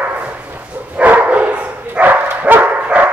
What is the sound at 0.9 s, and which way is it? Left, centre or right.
Dog, right.